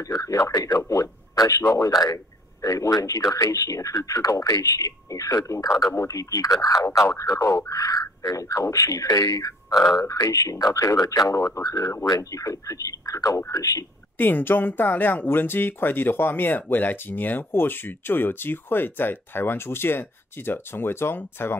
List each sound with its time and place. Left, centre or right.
0.0 s speech: left
7.1 s speech: left
9.8 s speech: left
11.6 s speech: left
14.1 s speech: left